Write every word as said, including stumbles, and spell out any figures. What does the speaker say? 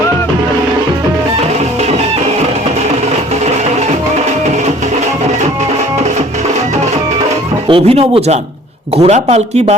অভিনব যান, ঘোড়া পালকি বা।